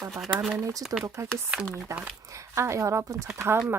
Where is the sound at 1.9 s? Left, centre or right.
Right.